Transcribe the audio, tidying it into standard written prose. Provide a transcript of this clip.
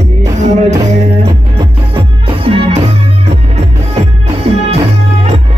આવજે.